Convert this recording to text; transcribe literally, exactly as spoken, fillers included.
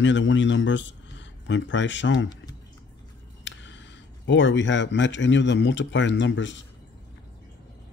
Any of the winning numbers when price shown. Or we have match any of the multiplier numbers.